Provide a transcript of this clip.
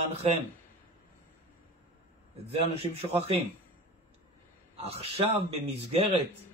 למענכם. את זה אנשים שוכחים. עכשיו במסגרת